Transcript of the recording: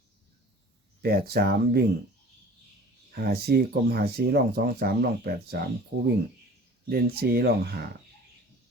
83 วิ่ง 54กลม54ร่อง23ร่อง83คู่วิ่ง เด่น4ร่อง5